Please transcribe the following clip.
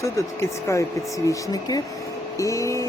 Тут такі цікаві підсвічники. І